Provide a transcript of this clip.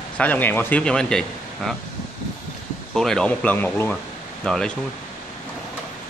600.000 bao ship cho mấy anh chị. Đó. Khu này đổ một lần một luôn à. Rồi lấy xuống.